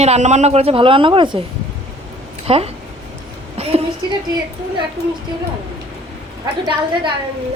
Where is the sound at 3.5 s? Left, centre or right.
Right.